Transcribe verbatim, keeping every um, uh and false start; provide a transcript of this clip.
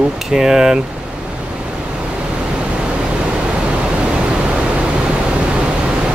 Can.